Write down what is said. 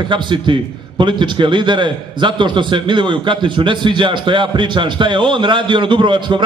Hapsiti političke lidere zato što se Milivoju Katniću ne sviđa što ja pričam šta je on radio na Dubrovačkom.